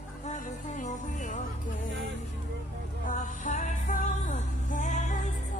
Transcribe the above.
Everything will be okay. I heard from the heavens.